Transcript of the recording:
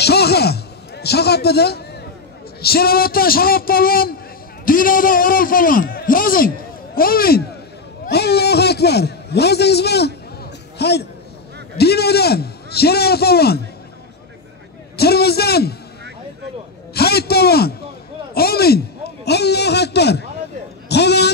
Shoxi, Shahobmidi? Sheroboddan Shahob polvon, Dinodan O'rol polvon. Yozing. Amin. Allohu akbar. Yozdingizmi? Hayır. Dinodan Sherali polvon. Termizdan Hayit polvon. Amin. Allohu akbar. Qolgan.